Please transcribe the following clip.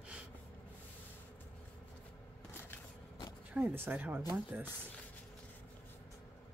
I'm trying to decide how I want this.